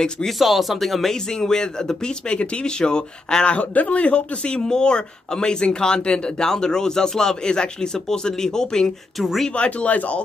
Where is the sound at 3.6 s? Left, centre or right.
Left.